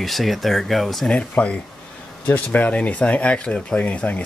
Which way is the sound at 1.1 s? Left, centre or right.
Centre.